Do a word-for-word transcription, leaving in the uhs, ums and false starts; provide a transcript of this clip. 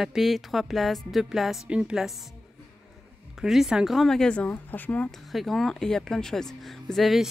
Canapé, trois places, deux places, une place. Comme je dis, c'est un grand magasin, franchement très grand, et il y a plein de choses. Vous avez